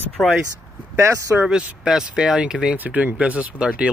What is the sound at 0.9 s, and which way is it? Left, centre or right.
Speech, right.